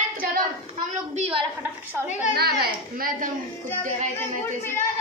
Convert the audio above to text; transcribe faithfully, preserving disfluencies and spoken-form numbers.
चलो हम लोग बी वाला फटाफट सॉल्व कर। ना भाई, मैं तो खुद जगह मैं।